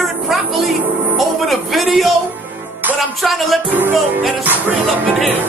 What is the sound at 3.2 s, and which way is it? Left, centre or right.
Speech, centre.